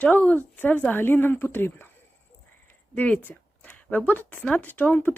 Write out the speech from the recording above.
Чого це взагалі нам потрібно? Дивіться, ви будете знати, що вам потрібно.